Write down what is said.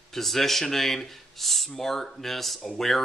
Positioning, smartness, awareness.